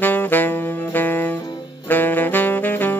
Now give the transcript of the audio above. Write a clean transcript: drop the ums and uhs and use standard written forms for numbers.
(no speech)